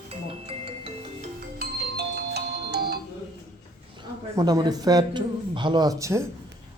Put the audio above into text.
মোটামুটি ফ্যাট ভালো আছে।